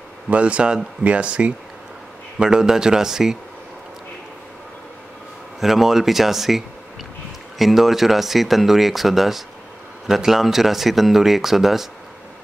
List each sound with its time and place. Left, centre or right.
0.3 s speech: right
5.6 s speech: centre